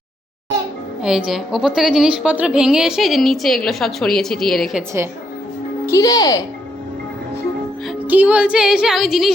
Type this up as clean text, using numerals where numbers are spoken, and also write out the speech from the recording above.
এই যে ওপর থেকে জিনিসপত্র ভেঙে এসে এই যে নিচে এগুলো সব ছড়িয়ে ছিটিয়ে রেখেছে। কি রে, কি বলছে এসে আমি জিনিস।